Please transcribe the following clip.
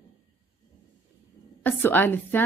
السؤال الثاني.